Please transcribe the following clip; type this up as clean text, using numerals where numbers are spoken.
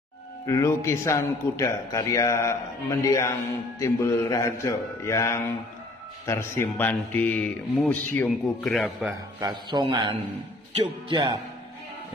Lukisan kuda karya Mendiang Timbul Raharjo yang tersimpan di Museumku Gerabah Kasongan, Jogja.